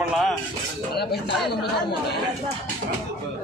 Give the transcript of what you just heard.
பண்ணலாம்.